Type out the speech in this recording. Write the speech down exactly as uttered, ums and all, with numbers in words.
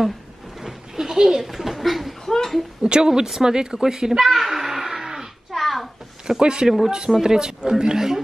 Что вы будете смотреть? Какой фильм? Какой фильм будете смотреть? Убирай.